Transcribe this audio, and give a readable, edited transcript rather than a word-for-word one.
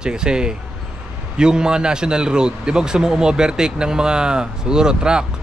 Kasi yung mga national road, di ba gusto mong umovertake ng mga siguro truck?